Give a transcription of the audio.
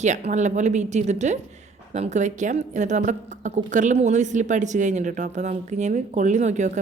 നല്ലപോലെ ബീറ്റ് ചെയ്തിട്ട് നമുക്ക് വെക്കാം. എന്നിട്ട് നമ്മുടെ കുക്കറിൽ 3 വിസിൽ അടിച്ച് കഴിഞ്ഞിട്ടുണ്ട് കേട്ടോ. അപ്പോൾ നമുക്ക് ഞാൻ കൊള്ളി നോക്കി നോക്കാം.